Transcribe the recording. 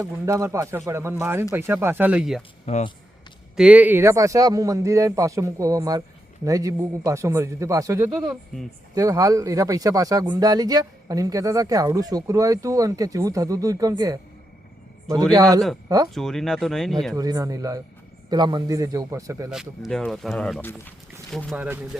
ગુંડા મારા પાછળ પડે, મને મારીને પૈસા પાછા લઈ ગયા. તે એરા પાછા હું મંદિરે આવીને પાછો મૂકવા, હવે માર નહીં જીબુ, હું પાછો મરી ગયો. તે પાછો જતો હતો ને, તે હાલ એરા પૈસા પાછા ગુંડા આલી ગયા અને એમ કહેતા હતા કે આવડું છોકરું આવ્યું તું અને કે કેવું થતું હતું કેમ કે બધું કે હાલ. હા. ચોરીના તો નહીં ને યાર? ના, ચોરીના નહીં લાવ્યો. પેલા મંદિરે જવું પડશે પેલા તો. લેવડો તારા. ભોગ મહારાજની.